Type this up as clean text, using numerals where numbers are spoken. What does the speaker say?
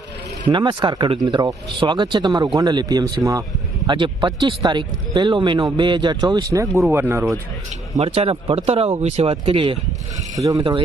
નમસ્કાર ખેડૂત મિત્રો, સ્વાગત છે તમારું ગોંડલ એપીએમસીમાં. આજે 25 તારીખ, પહેલો મહિનો 2024ને ગુરુવારના રોજ મરચાના પડતર આવક વિશે વાત કરીએ તો જો મિત્રો.